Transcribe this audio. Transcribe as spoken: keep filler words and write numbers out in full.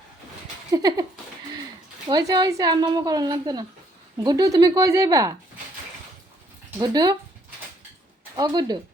হয়েছে হয়েছে, আর নমকরণ লাগতো না। গুড্ডু, তুমি কই যাইবা? গুড্ডু, ও গুড্ডু।